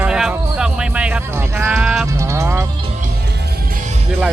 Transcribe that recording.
นะครับช่องไม่ครับสวัสดีครับ ครับ วิไล